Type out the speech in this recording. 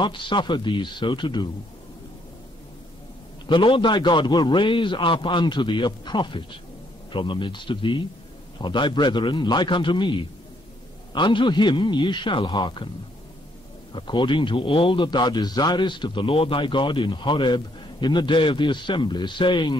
Not suffered thee so to do. The Lord thy God will raise up unto thee a prophet from the midst of thee, of thy brethren, like unto me. Unto him ye shall hearken, according to all that thou desirest of the Lord thy God in Horeb in the day of the assembly, saying,